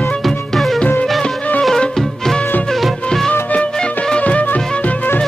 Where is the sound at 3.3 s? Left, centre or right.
Left.